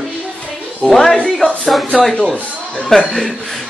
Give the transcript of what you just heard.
Why has he got subtitles?